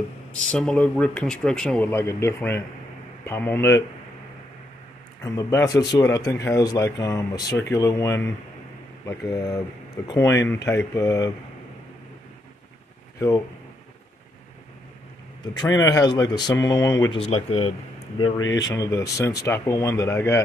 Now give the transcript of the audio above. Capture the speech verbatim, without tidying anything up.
Similar grip construction with like a different pommel nut. And the Bastard Sword, I think, has like um, a circular one, like a, a coin type of hilt. The trainer has like the similar one, which is like the variation of the Scent Stopper one that I got.